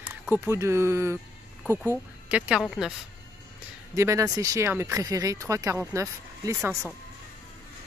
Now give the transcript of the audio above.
Copeaux de coco, 4,49. Des bananes séchées, hein, mes préférés, 3,49 les 500.